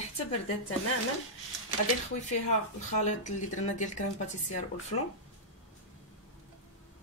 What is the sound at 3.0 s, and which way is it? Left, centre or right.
A woman's voice, centre.